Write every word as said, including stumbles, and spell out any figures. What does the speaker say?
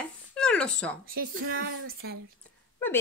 Non lo so. Sì, sono. Va bene.